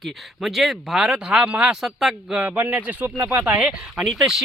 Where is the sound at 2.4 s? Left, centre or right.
Right.